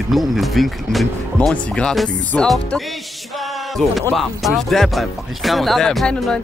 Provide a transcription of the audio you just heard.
Nur um den Winkel, um den 90 Grad Winkel. So. Auch das. So, bam. So, ich dab einfach. Ich kann auch dabben. Keine 90.